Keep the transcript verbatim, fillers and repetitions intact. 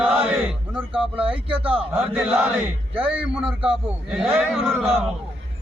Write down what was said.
మున్నూరు కాపుల ఐక్యత. జై మున్నూరు కాపు. జై మున్నూరు కాపు.